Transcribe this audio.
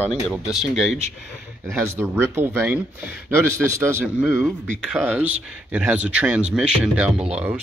Running, it'll disengage. It has the ripple vane. Notice this doesn't move because it has a transmission down below.